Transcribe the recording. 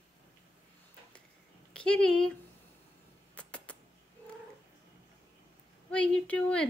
Kitty, what are you doing?